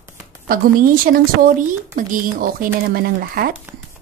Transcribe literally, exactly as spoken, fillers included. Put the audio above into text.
Pag humingi siya ng sorry, magiging okay na naman ang lahat.